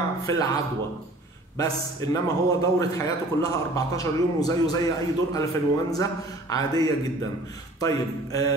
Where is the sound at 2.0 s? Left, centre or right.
Centre.